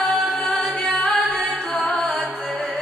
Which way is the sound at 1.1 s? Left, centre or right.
Centre.